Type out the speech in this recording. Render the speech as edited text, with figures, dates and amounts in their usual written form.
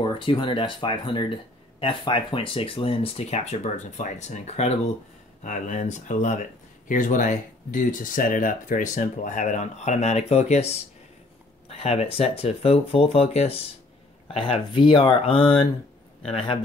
200-500 f5.6 lens to capture birds in flight. It's an incredible lens. I love it. Here's what I do to set it up. Very simple. I have it on automatic focus. I have it set to full focus. I have VR on, and I have